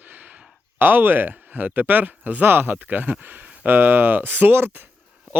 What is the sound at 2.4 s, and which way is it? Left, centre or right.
Speech, right.